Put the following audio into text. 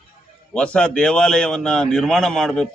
ಹೊಸ ದೇವಾಲಯವನ್ನು ನಿರ್ಮಾಣ ಮಾಡಬೇಕು.